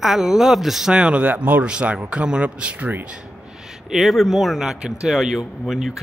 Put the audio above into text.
I love the sound of that motorcycle coming up the street. Every morning I can tell you when you